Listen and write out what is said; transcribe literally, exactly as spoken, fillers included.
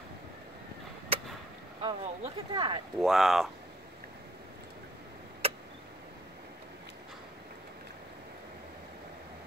Oh, look at that. Wow.